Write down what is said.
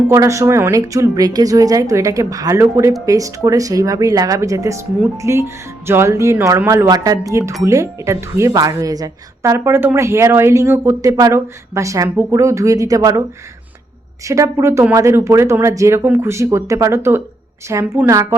করার সময় অনেক চুল ব্রেকেজ হয়ে যায়, তো এটাকে ভালো করে পেস্ট করে সেইভাবেই লাগাবে যাতে স্মুথলি জল দিয়ে নর্মাল ওয়াটার দিয়ে ধুলে এটা ধুয়ে বার হয়ে যায়। তারপরে তোমরা হেয়ার অয়েলিংও করতে পারো বা শ্যাম্পু করেও ধুয়ে দিতে পারো, সেটা পুরো তোমাদের উপরে, তোমরা যেরকম খুশি করতে পারো। তো শ্যাম্পু না।